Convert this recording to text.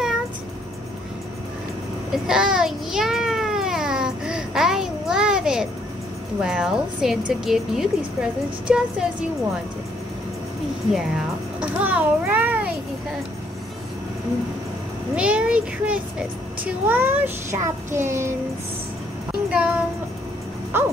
Out. Oh, yeah! I love it. Well, Santa gave you these presents just as you wanted. Yeah. All right. Merry Christmas to all Shopkins. Ding dong. Oh.